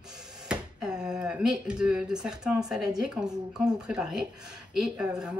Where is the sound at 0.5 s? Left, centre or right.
Centre.